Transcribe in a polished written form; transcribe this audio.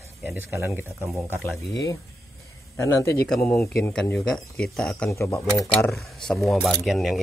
Jadi sekalian kita akan bongkar lagi. Dan nanti jika memungkinkan juga kita akan coba bongkar semua bagian yang